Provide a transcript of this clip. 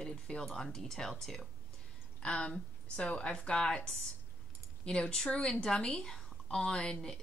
Field on detail 2. So I've got, you know, true and dummy on